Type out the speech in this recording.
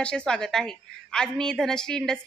स्वागत आहे. आज मी धनश्री इंडस्ट्री.